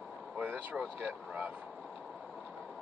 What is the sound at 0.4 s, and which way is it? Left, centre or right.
Speech, centre.